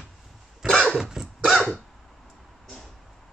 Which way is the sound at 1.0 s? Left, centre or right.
Centre.